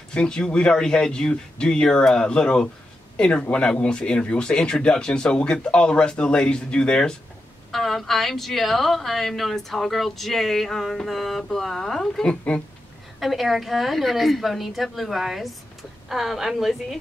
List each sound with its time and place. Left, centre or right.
0.1 s speech: left
7.7 s speech: centre
12.2 s speech: left
13.2 s speech: centre